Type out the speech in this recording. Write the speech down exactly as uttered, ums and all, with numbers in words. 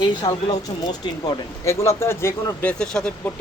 এই শালগুলো হচ্ছে most important. এগুলো আপনারা যে কোনো ড্রেসের সাথে পরতে।